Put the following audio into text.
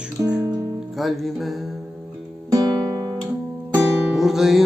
Küçük kalbime. Buradayım.